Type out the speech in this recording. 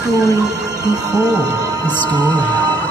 Story before the story.